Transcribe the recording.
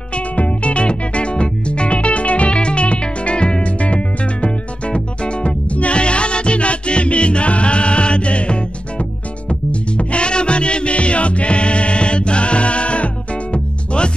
Nyayala tina timinade. Hera mani miyo ketha.